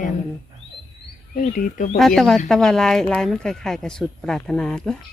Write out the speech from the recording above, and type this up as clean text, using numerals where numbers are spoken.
เออดีตัวบ่ แต่ว่าลายมันคล้ายๆกับสุดปรารถนาตัว